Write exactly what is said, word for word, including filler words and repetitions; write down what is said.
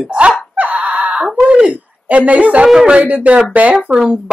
I'm with it. And they They're weird. separated their bathrooms.